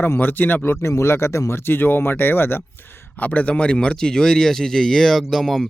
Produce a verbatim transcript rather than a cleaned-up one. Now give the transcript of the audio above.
મરચીના પ્લોટની મુલાકાતે મરચી જોવા માટે આવ્યા હતા. આપણે તમારી મરચી જોઈ રહ્યા છીએ જે એ એકદમ આમ.